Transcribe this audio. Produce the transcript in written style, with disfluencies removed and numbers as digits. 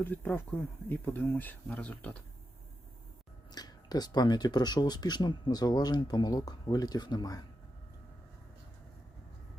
Відправкою і подивимось на результат. Тест пам'яті пройшов успішно, зауважень, помилок, вилітів немає.